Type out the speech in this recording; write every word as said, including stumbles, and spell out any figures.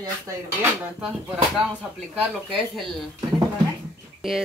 Ya está hirviendo, entonces por acá vamos a aplicar lo que es el...